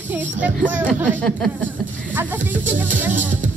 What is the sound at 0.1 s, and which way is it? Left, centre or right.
A man's voice, centre.